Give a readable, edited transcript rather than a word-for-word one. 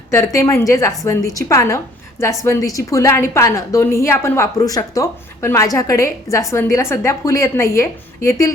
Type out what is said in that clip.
तर ते म्हणजे जास्वंदीची पानं. जास्वंदीची फुलं आणि पानं दोन्हीही आपण वापरू शकतो, पण माझ्याकडे जास्वंदीला सध्या फुल येत नाही आहे, येतील.